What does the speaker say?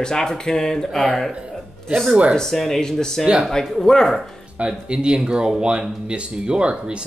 There's African, everywhere. Descent, Asian descent, like whatever. An Indian girl won Miss New York recently.